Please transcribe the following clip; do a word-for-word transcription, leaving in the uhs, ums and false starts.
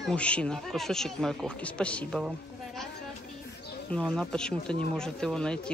Мужчина, кусочек морковки. Спасибо вам. Но она почему-то не может его найти.